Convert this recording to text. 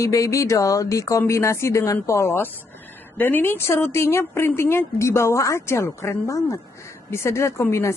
Baby doll dikombinasi dengan polos. Dan ini cerutinya printingnya di bawah aja loh, keren banget. Bisa dilihat kombinasi.